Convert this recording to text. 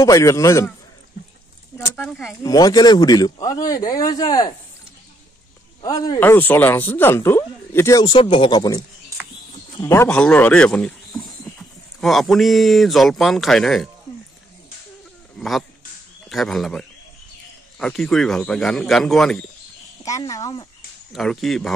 পাৰিলোহেঁতেন, নহয় জানো? জলপান খাই। মই কেলে সুধিলো? আৰু ওচৰলৈ আহচোন জানটো, এতিয়া ওচৰত বহক আপুনি। বৰ ভাল ল'ৰা দেই আপুনি। অঁ, আপুনি জলপান খায় নাই? ভাত খাই ভাল নাপায়। আৰু কি কৰি ভাল পায়? গান গোৱা নেকি? গান নাগাওঁ মই। আৰু কি?